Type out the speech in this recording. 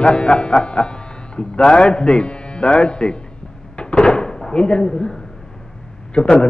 That's it, that's it. ఏం జరిగింది గురు? చెప్తాను.